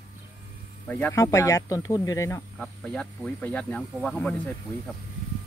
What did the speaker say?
ประหยัด เฮาประหยัดต้นทุนอยู่ได้เนาะ ครับ ประหยัดปุ๋ยประหยัดหยัง เพราะว่าเฮาบ่ได้ใส่ปุ๋ยครับ